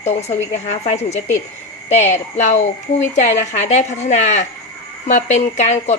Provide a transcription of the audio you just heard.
ตรงสวิตช์นะคะ ไฟถึงจะติด แต่เราผู้วิจัยนะคะได้พัฒนา มาเป็นการกด